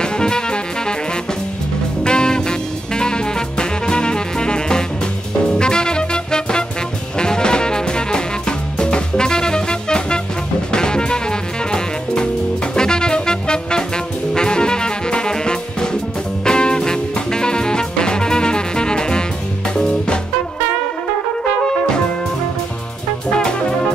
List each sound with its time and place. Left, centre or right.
0.0 s music: centre
2.0 s music: centre